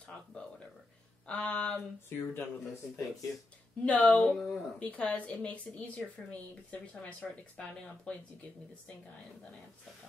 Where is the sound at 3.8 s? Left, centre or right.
Left.